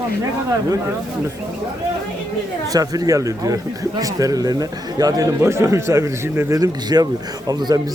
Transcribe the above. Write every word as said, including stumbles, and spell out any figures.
Diyor ki misafir geldi diyor müşterilerine. Ya dedim boş ver misafiri, şimdi dedim ki şey yapıyor. Abla sen bizi